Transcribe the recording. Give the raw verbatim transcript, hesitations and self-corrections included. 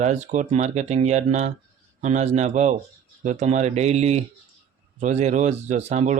Rajkot marketing યાર્ડના અનાજના ભાવ જો તમારે ડેઈલી રોજે રોજ જો સાંભળવા.